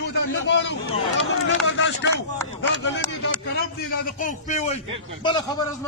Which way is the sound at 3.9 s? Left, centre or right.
Left.